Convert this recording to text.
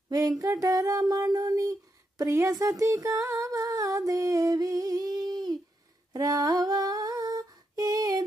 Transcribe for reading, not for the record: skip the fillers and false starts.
వెంకటరమణుని ప్రియసతి కావా దేవి రావా ఏ.